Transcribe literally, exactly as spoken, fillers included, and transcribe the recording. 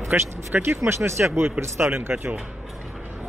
В каких мощностях будет представлен котел?